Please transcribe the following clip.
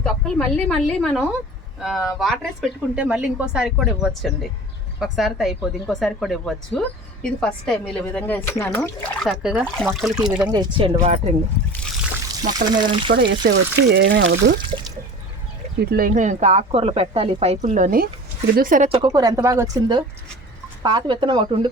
తొక్కలు మళ్ళీ మళ్ళీ మనం వాటర్ వేసి పెట్టుకుంటే మళ్ళీ ఇంకోసారి కూడా ఇవ్వచ్చండి. ఒకసారి అయిపోద్ది, ఇంకోసారి కూడా ఇవ్వచ్చు. ఇది ఫస్ట్ టైం ఇలా విధంగా ఇస్తున్నాను. చక్కగా మొక్కలకి ఈ విధంగా ఇచ్చేయండి వాటరింగ్. మొక్కల మీద నుంచి కూడా వేసేయవచ్చు, ఏమీ అవ్వదు. వీటిలో ఇంకా ఇంకా ఆకుకూరలు పెట్టాలి పైపుల్లోని. ఇది చూసారా చుక్కకూర ఎంత బాగా వచ్చిందో. పాత విత్తనం ఒకటి ఉండి.